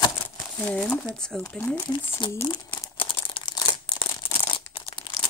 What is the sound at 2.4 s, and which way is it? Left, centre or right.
Crumpling, left.